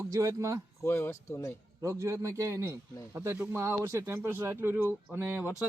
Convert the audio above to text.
જીવાતમાં? કોઈ વસ્તુ નહીં. રોગ જીવાતમાં ક્યાંય નહીં? નહીં. અત્યારે ટૂંકમાં આ વર્ષે ટેમ્પરેચર આટલું રહ્યું અને વરસાદ.